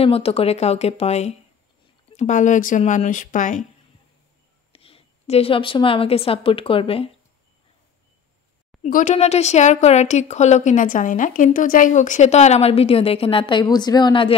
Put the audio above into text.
মতো করে কাউকে পাই, ভালো একজন মানুষ পাই, যে সবসময় আমাকে সাপোর্ট করবে। ঘটনাটা শেয়ার করা ঠিক হলো কিনা জানি না, কিন্তু যাই হোক, সে তো আর আমার ভিডিও দেখে না, তাই বুঝবেও না যে।